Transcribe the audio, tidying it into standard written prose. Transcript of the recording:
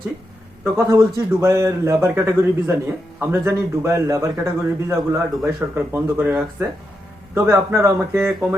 তো কথা বলছি দুবাইয়ের লেবার ক্যাটাগরির ভিসা নিয়ে। আমরা জানি দুবাইয়ের লেবার ক্যাটাগরির ভিসাগুলা দুবাই সরকার বন্ধ করে রাখছে। তবে আপনারা আমাকে কমেন্ট